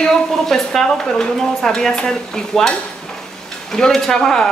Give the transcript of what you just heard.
Yo puro pescado, pero yo no lo sabía hacer igual. Yo le echaba